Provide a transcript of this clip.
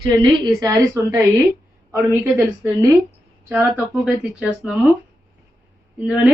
చేయండి, ఈ శారీస్ ఉంటాయి, అప్పుడు మీకే తెలుస్తుంది. చాలా తక్కువకైతే ఇచ్చేస్తున్నాము. ఇందులోనే.